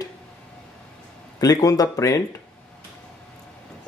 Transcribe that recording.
Click on the print.